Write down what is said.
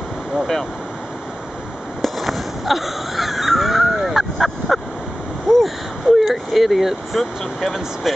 Film. We are idiots. Cooked with Kevin Spit.